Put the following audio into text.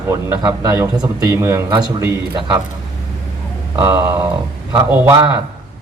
ผลนะครับ นายกเทศมนตรีเมืองราชบุรีนะครับ พระโอวาท